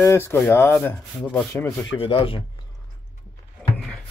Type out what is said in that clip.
Wszystko jadę. Zobaczymy, co się wydarzy.